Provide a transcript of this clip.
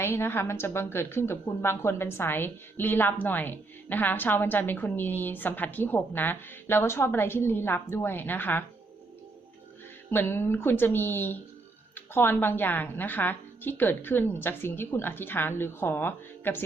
นะคะ มันจะบังเกิดขึ้นกับคุณบางคนเป็นสายลี้ลับหน่อยนะคะ ชาววันจันทร์เป็นคนมีสัมผัสที่6นะแล้วก็ชอบอะไรที่ลี้ลับด้วยนะคะ เหมือนคุณจะมี พรบางอย่างนะคะ ที่เกิดขึ้นจากสิ่งที่คุณอธิษฐานหรือขอกับสิ่ง